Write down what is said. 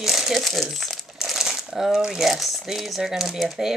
Kisses. Oh yes, these are going to be a favorite.